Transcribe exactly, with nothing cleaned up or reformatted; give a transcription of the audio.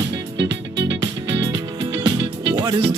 What is